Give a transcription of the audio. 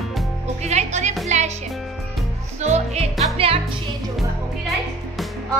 Okay guys, और ये flash है, सो ये अपने आप चेंज होगा। Okay guys.